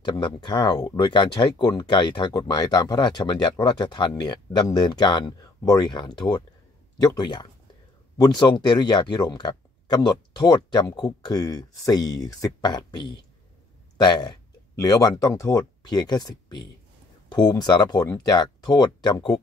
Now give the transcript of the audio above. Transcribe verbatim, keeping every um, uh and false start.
จำนำข้าวโดยการใช้กลไกทางกฎหมายตามพระราชบัญญัติราชทัณฑ์เนี่ยดำเนินการบริหารโทษ ยกตัวอย่าง บุญทรงเตริยาภิรมย์ครับกำหนดโทษจำคุกคือ สี่สิบแปด ปี แต่เหลือวันต้องโทษเพียงแค่ สิบ ปี ภูมิสารผลจากโทษจำคุก